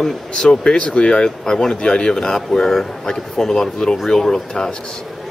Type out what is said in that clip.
So basically, I wanted the idea of an app where I could perform a lot of little real-world tasks.